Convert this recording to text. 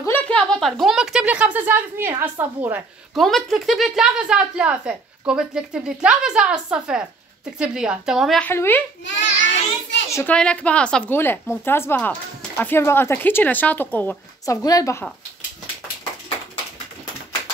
أقول لك يا بطل قوم اكتب لي 5 زائد 2 على السبوره، قوم اكتب لي 3 زائد 3، قوم اكتب لي 3 زائد 0، تكتب لي اياه. تمام يا حلوين؟ نعم. شكرا لك بهاء، صفقوا له، ممتاز بهاء، عافية بهاء، هيك نشاط وقوه، صفقوا له البهاء.